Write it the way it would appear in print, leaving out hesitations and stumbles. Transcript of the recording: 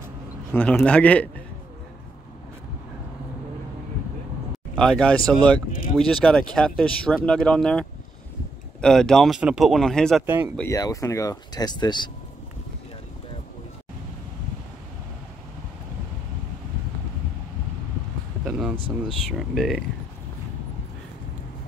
Little nugget. All right, guys, so look, we just got a catfish shrimp nugget on there. Dom's gonna put one on his, I think. But yeah, we're gonna go test this. And on some of the shrimp bait.